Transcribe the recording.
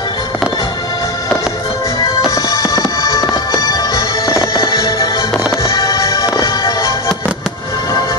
(no speech)